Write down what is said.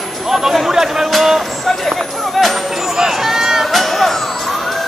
너무 무리하지 말고.